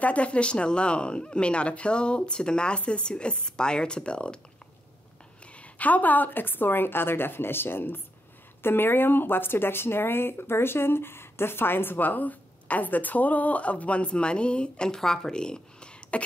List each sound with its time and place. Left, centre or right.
0.0 s speech: left
5.6 s a woman's voice: left